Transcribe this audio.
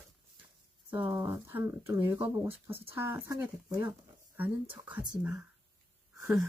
그래서 좀 읽어보고 싶어서 사게 됐고요. 아는 척하지 마.